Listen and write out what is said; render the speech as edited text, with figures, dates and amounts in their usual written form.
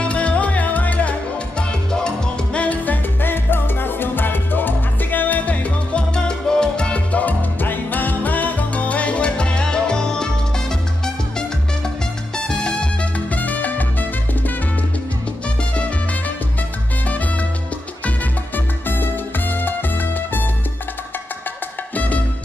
Me voy a bailar con el Septeto Nacional, así que vete conformando. Ay, mamá, como vengo este año.